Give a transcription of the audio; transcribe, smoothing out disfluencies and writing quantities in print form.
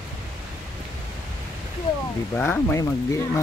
Di ba? May.